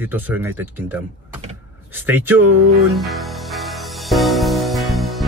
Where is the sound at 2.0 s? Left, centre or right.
Centre.